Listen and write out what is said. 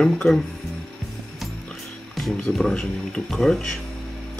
М-ка. Таким зображенням Дукач.